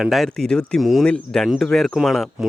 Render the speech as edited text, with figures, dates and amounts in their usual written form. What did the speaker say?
2023-ൽ 2 പേർക്കുമാണ്.